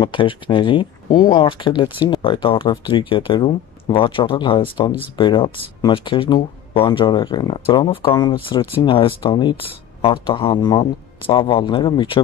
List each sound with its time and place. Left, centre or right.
0.0 s speech: centre